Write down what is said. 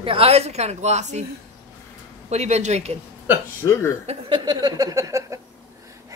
Your eyes are kind of glossy. What have you been drinking? Sugar.